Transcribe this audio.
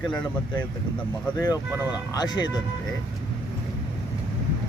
ಕಲ್ಯಾಣ ಮಂತ್ರಿ ಆಗಿರ್ತಕ್ಕಂಥ ಮಹದೇವಪ್ಪನವರ ಆಶಯದಂತೆ.